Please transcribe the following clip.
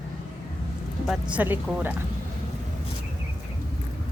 బచ్చలి కూర.